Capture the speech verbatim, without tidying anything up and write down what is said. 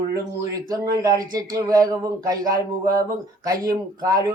ഉള്ളും മുരുക്കം കൊണ്ടടിച്ചിട്ട് വേഗവും കൈകാൽ മുഖവും കൈയും കാലും.